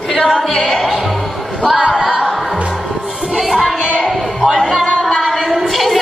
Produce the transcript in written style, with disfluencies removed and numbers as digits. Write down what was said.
그런데 봐라, 세상에 얼마나 많은